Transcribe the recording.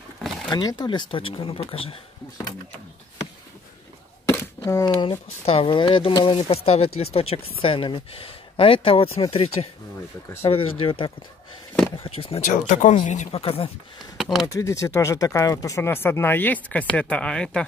А нету листочка? Ну покажи. Пусто, ничего нет. А, не поставила. Я думала, они поставят листочек с ценами. А это вот, смотрите. А, это кассета. А подожди, вот так вот. Я хочу сначала в таком виде показать. Вот, видите, тоже такая вот, уж у нас одна есть кассета, а это.